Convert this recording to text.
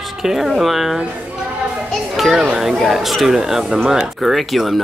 Caroline. Caroline got Student of the Month. Curriculum.